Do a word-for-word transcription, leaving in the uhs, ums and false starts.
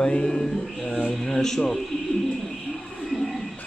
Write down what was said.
In, uh, in her shop.